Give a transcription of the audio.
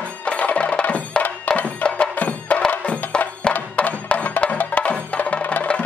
(no speech)